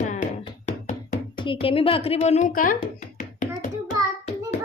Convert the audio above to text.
हां, ठीक आहे. मी भाकरी बनवू का? तू भाकरी.